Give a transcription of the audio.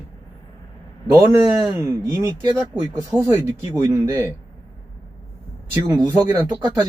너는 이미 깨닫고 있고 서서히 느끼고 있는데 지금 우석이랑 똑같아진.